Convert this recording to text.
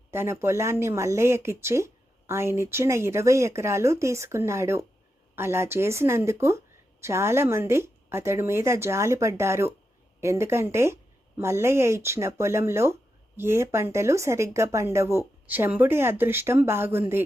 తన పొలాన్ని మల్లయ్యకిచ్చి ఆయనిచ్చిన 20 ఎకరాలు తీసుకున్నాడు. అలా చేసినందుకు చాలామంది అతడి మీద జాలిపడ్డారు. ఎందుకంటే మల్లయ్య ఇచ్చిన పొలంలో ఏ పంటలు సరిగ్గా పండవు. శంభుడి అదృష్టం బాగుంది.